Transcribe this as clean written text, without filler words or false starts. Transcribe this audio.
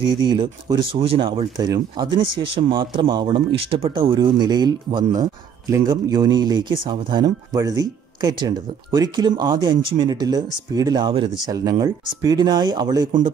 രീതിയിൽ ഒരു സൂചന അവൾ തരും. അതിനുശേഷം മാത്രമാവണം ഇഷ്ടപ്പെട്ട ഒരു നിലയിൽ വന്ന് ലിംഗം യോനിയിലേക്ക് സാവധാനം വഴുതി കയറ്റേണ്ടത്. ഒരിക്കലും ആദ്യ 5 മിനിറ്റിൽ സ്പീഡിലാവരുത് ചലനങ്ങൾ. സ്പീഡിനായി അവളെ കൊണ്ട്